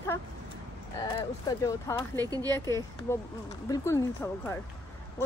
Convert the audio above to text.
था उसका जो था, लेकिन ये है कि वो बिल्कुल नहीं था वो घर। वो।